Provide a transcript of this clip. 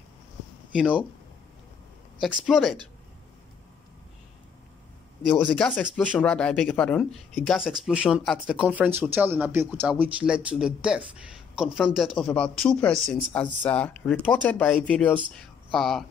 exploded. There was a gas explosion, rather, I beg your pardon, a gas explosion at the Conference Hotel in Abeokuta, which led to the death, confirmed death of about two persons, as reported by various